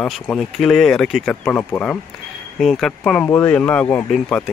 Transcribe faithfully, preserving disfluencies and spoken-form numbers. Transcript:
So கொஞ்சம் கீழேயே இறக்கி கட் பண்ண போகிறேன். நீங்கள் கட் பண்ணும்போது என்ன ஆகும் அப்படின்னு பார்த்தீங்கன்னா.